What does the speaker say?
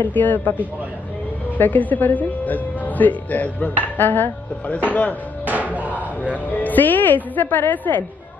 El tío de papi. ¿Verdad que se parecen? Sí. Dad's brother. Ajá. ¿Se parecen, verdad? Sí, sí se parecen.